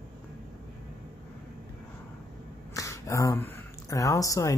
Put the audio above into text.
And I